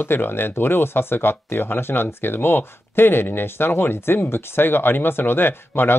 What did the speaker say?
テルはね、どれを指すかっていう話なんですけども、丁寧にね、下の方に全部記載がありますので、まあ、ラ